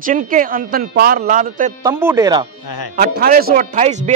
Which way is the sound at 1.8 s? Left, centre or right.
Centre.